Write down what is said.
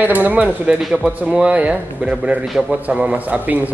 Oke teman-teman, sudah dicopot semua ya, benar-benar dicopot sama Mas Aping.